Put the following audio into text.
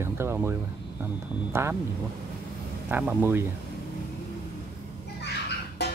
Không tới 30 quá, 58 gì quá, 8 30 gì.